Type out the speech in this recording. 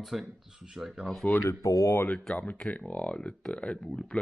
Ting. Det synes jeg ikke. Jeg har fået lidt borger og lidt gamle kamera og lidt alt muligt.